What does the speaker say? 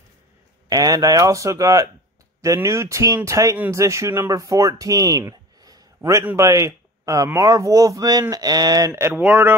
And I also got the new Teen Titans issue number 14, written by Marv Wolfman and Eduardo.